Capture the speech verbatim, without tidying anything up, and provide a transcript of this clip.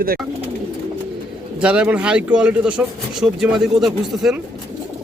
যারা এমন high quality দর্শক সবজি মাদি কোথাও খুঁজতেছেন।